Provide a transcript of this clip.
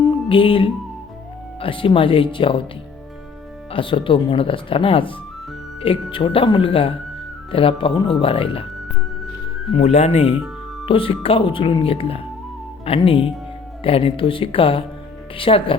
घेईल अशी माझी इच्छा होती, असं तो म्हणत असतानाच एक छोटा मुलगा त्याला पाहून उभा राहिला. मुलाने तो शिक्का उचलून घेतला आणि त्याने तो शिक्का खिशात घातला.